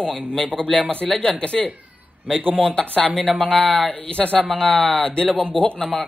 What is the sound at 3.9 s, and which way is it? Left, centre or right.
A man's voice, left.